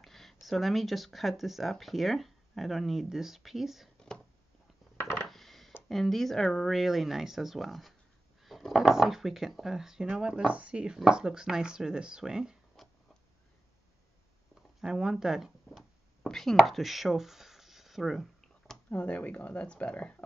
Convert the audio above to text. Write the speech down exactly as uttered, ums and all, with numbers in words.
So let me just cut this up here. I don't need this piece. And these are really nice as well. Let's see if we can, uh, you know what? Let's see if this looks nicer this way. I want that pink to show through. Oh, there we go. That's better.